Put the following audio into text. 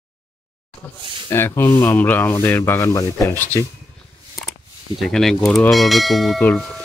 এখন আমরা আমাদের বাগান বাড়িতে আসছি, যেখানে ঘরোয়াভাবে কবুতর।